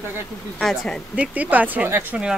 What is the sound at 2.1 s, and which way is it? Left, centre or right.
Speech, centre.